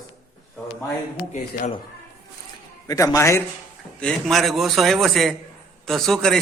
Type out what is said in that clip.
તો હવે માહિર શું કહે છે? હાલો બેટા માહિર, તો એક મારે ગોસો આવ્યો છે, તો શું કરે?